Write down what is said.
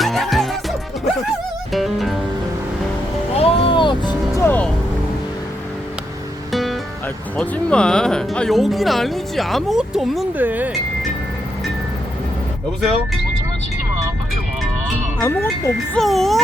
아, 진짜. 아니, 거짓말. 아, 여긴 아니지. 아무것도 없는데. 여보세요? 거짓말 치지 마. 빨리 와. 아무것도 없어.